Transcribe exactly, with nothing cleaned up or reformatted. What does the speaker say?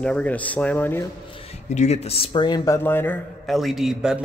Never gonna slam on you. You do get the spray and bed liner, L E D bed